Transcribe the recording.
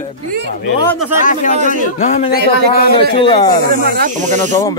No, no sabe cómo me decir. No, me está tocando, lechuga. Como que no sos hombre.